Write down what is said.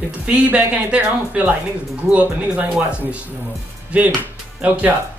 If the feedback ain't there, I'ma feel like niggas grew up and niggas ain't watching this shit no more. Feel me? No cap.